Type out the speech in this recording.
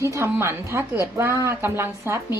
ที่ทำหมันถ้าเกิดว่ากำลังทรัพย์มี